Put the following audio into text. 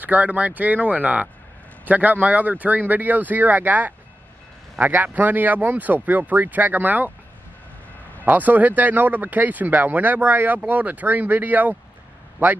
Subscribe to my channel and check out my other train videos here I got. I got plenty of them, so feel free to check them out. Also, hit that notification bell. Whenever I upload a train video like